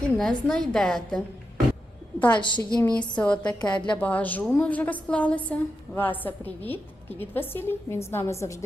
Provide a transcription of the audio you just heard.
Не знайдете. Далі є місце отаке для багажу, ми вже розклалися. Вася, привіт. Привіт, Василій. Він з нами завжди.